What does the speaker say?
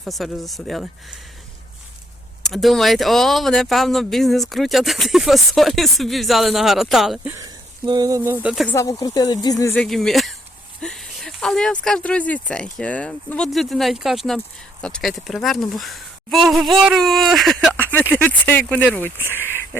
Фасолю засадили. Думають, о, вони, певно, бізнес крутять, а ті фасолі собі взяли, нагаратали. Ну, так само крутили бізнес, як і ми. Але я вам скажу, друзі, цей. Ну, от люди навіть кажуть нам, зачекайте, переверну, бо говорю, а ви дивіться, як вони рвуть.